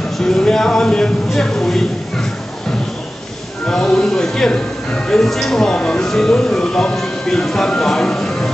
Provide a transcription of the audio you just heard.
受命安命结为五运会景，天心后门新温活动第三台。